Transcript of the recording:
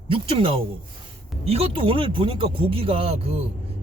육즙 나오고. 이것도 오늘 보니까 고기가 그.